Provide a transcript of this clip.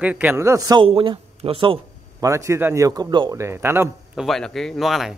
Cái kèn nó rất là sâu nhá, nó sâu và nó chia ra nhiều cấp độ để tán âm. Do vậy là cái loa này.